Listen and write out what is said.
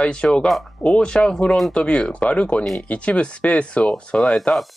対象がオーシャンフロントビュー、バルコニー、一部スペースを備えた。